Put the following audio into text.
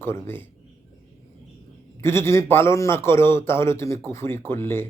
করবে। যদি তুমি পালন না করো তাহলে তুমি কুফরি করলে।